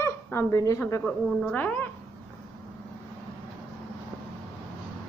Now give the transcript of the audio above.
Lambene sampai kok ngono rek.